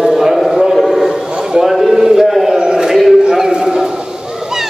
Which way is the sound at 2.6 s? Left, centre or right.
Centre.